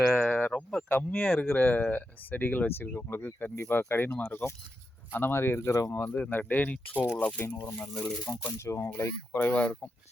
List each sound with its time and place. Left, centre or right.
0.1 s a sound: centre
0.3 s a sound: left
0.9 s speech: centre; by 6.1 s left
6.1 s speech: centre
8.2 s speech: left
8.5 s speech: left
9.4 s speech: centre